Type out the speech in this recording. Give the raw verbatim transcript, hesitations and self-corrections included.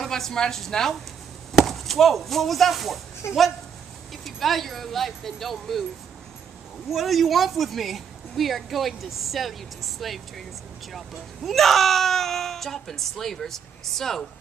To buy some radishes now? Whoa, what was that for? What? If you value your life, then don't move. What do you want with me? We are going to sell you to slave traders in Joppa. No! Joppan slavers? So,